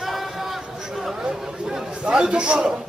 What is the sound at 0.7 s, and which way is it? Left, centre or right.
Chatter, centre.